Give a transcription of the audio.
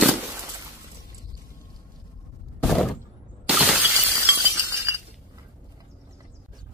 (no speech)